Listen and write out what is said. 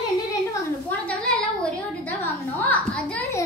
ரெண்டு ரெண்டு வாங்கணும். போன தடவை எல்லாம் ஒரே ஒரு தான் வாங்கினோம். அது.